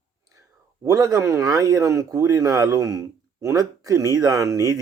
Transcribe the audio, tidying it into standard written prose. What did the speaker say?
உலகம் ஆயிரம் கூறினாலும் உனக்கு நீதான் நீதி.